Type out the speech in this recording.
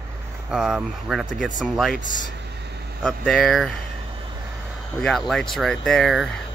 We're gonna have to get some lights up there. We got lights right there.